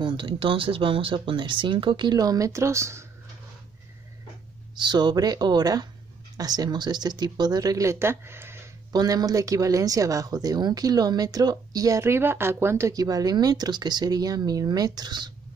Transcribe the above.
Entonces vamos a poner 5 kilómetros sobre hora. Hacemos este tipo de regleta. Ponemos la equivalencia abajo de 1 kilómetro y arriba a cuánto equivale en metros, que sería 1000 metros.